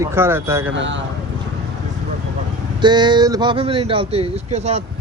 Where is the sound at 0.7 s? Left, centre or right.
Right.